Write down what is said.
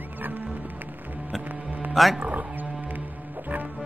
Nein.